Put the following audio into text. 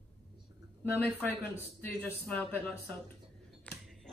Mermaid fragrance do just smell a bit like soap.